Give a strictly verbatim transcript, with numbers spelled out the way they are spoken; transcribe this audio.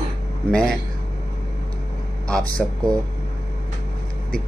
मैं आप सबको।